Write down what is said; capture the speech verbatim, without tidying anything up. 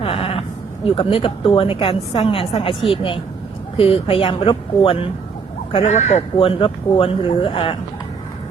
อยู่กับเนื้อกับตัวในการสร้างงานสร้างอาชีพไง คือพยายามรบกวน เขาเรียกว่าก่อกวนรบกวนหรืออ่า